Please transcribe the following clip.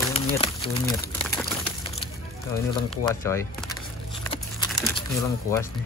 Kunyit, kunyit. Oh, ini lengkuas coy. Ini lengkuas nih.